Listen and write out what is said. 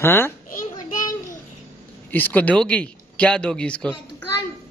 हाँ, इनको देंगे। इसको दोगी? क्या दोगी इसको? दुकान।